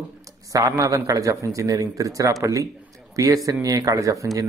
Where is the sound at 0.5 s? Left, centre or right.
Right.